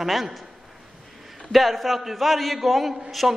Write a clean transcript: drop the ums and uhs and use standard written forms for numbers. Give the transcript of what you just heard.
Därför att du varje gång som